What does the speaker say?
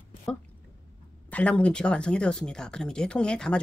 달랑 무김치가 완성이 되었습니다. 그럼 이제 통에 담아줄.